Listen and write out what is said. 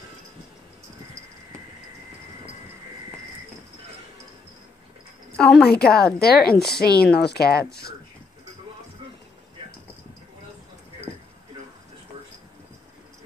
Oh my God, they're insane, those cats.